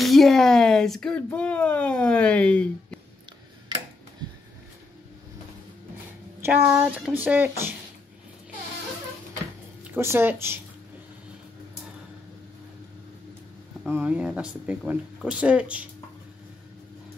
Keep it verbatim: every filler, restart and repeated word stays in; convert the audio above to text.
Yes, good boy. Chad, come search. Go search. Oh yeah, that's the big one. Go search.